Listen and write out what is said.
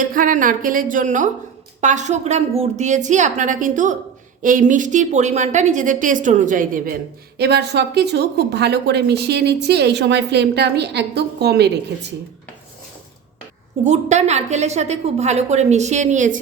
দেড়খানা নারকেলের জন্য 500 গ্রাম গুড় দিয়েছি। আপনারা কিন্তু এই মিষ্টির পরিমাণটা নিজেদের টেস্ট অনুযায়ী দেবেন। এবার সব কিছু খুব ভালো করে মিশিয়ে নিচ্ছি। এই সময় ফ্লেমটা আমি একদম কমে রেখেছি। গুড়টা নারকেলের সাথে খুব ভালো করে মিশিয়ে নিয়েছি।